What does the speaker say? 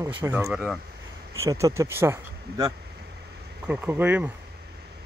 Gospodine. Dobar dan. Šetate psa? Da. Koliko ga ima?